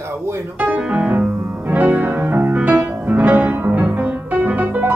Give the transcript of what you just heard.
Bueno.